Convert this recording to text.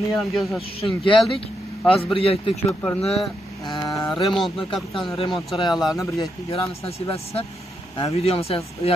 Ham ko'rsatish uchun keldik. Hozir birgalikda ko'pirni remontni, kapital remont jarayonlarini birgalikda ko'ramiz nasib etsa. Videomiz.